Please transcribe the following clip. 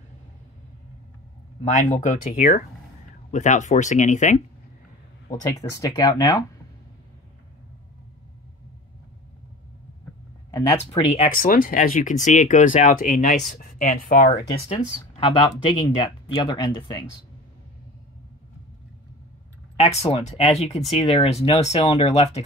Mine will go to here without forcing anything. We'll take the stick out now. And that's pretty excellent. As you can see, it goes out a nice and far distance. How about digging depth, the other end of things? Excellent. As you can see, there is no cylinder left.